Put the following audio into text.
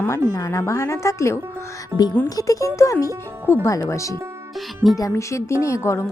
আমার নানা বাহানা থাকলেও বেগুন খেতে কিন্তু আমি খুব ভালোবাসি। নিরামিষের দিনে গরম।